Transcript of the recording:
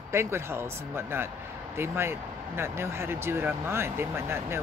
Banquet halls and whatnot. They might not know how to do it online. They might not know.